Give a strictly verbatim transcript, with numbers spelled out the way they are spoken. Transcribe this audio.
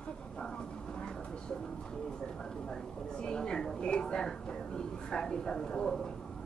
Sì, in attesa di fare il lavoro.